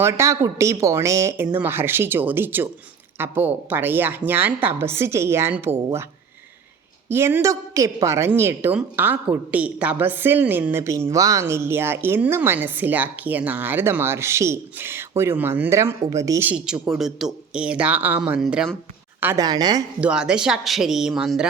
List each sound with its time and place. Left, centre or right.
0.0 s a woman's voice: centre
7.1 s a woman's voice: centre
19.2 s a woman's voice: centre
20.0 s speech: centre